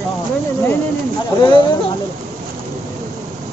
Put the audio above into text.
नहीं। अरे।